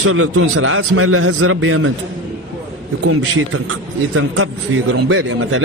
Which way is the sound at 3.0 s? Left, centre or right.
Right.